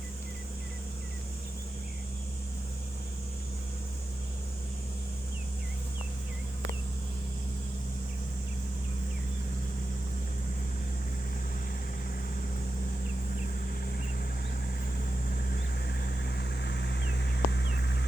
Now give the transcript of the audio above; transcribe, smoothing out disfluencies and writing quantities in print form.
(no speech)